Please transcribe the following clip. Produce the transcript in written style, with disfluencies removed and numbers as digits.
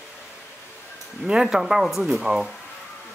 明天长大了自己跑。